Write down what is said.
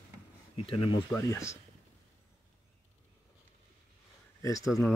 Y tenemos varias. Estas nada